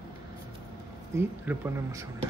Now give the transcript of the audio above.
Y lo ponemos a un lado.